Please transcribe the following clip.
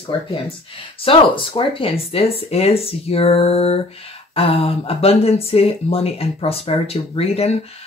Scorpions. So, Scorpions, this is your abundance, money, and prosperity reading.